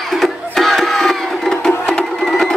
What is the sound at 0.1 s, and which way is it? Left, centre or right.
Music, centre.